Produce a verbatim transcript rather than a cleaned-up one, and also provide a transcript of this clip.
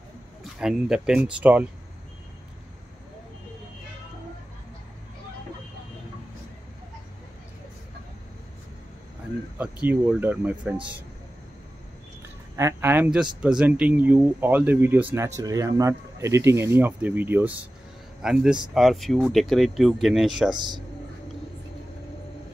And the pen stall. And a key holder, my friends. And I am just presenting you all the videos naturally. I am not editing any of the videos. And these are few decorative Ganeshas.